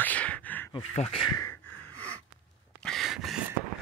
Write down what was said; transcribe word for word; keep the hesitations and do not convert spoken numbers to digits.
Oh fuck.